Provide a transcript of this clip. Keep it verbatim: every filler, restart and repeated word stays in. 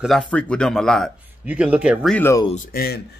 'Cause I freak with them a lot. You can look at reloads and